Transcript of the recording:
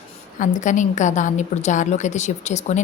అందుకని ఇంకా దాన్ని ఇప్పుడు జార్లోకి అయితే షిఫ్ట్ చేసుకొని.